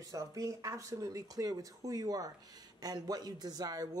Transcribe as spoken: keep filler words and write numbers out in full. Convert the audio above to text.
Yourself, being absolutely clear with who you are and what you desire will